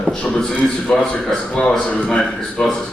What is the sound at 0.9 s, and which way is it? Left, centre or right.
Speech, centre.